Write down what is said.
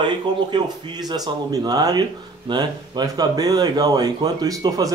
Aí como que eu fiz essa luminária, né? Vai ficar bem legal aí. Enquanto isso, estou fazendo.